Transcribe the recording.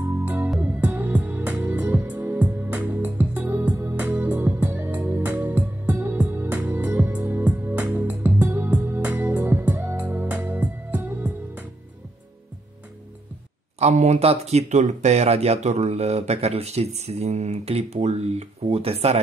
Am montat kitul pe radiatorul pe care îl știți din clipul cu testarea.